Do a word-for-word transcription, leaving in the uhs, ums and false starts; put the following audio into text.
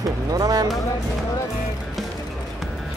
Nora ma'am.